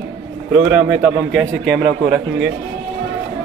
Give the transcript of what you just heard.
Programme है तब हम कैसे कैमरा को रखेंगे।